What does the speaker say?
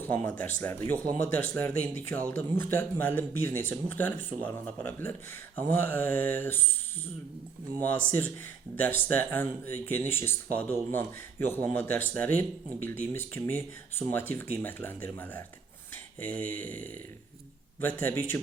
Yoxlama dərslərdir. Yoxlama dərslərdə indiki halda müxtəlif müəllim bir neçə müxtəlif üsullarla apara bilər. Amma müasir dərsdə ən geniş istifadə olunan yoxlama dərsləri bildiyimiz kimi summativ qiymətləndirmələrdir. Və təbii ki,